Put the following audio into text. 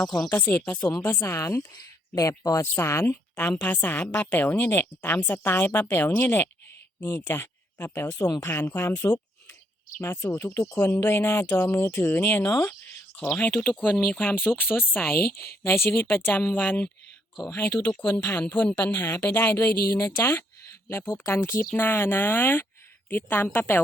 ของเกษตรผสมผสาน แบบปลอดสารตามภาษาป้าแป๋วนี่แหละ ตามสไตล์ป้าแป๋วนี่แหละ นี่จ้ะป้าแป๋วส่งผ่านความสุข มาสู่ทุกๆคนด้วยหน้าจอมือถือเนี่ยเนาะขอให้ทุกๆคนมีความสุขสดใสในชีวิตประจำวัน ขอให้ทุกๆคนผ่านพ้นปัญหาไปได้ด้วยดีนะจ๊ะ และพบกันคลิปหน้านะ ติดตามป้าแป๋ว